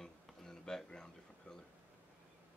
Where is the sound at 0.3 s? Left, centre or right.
Centre.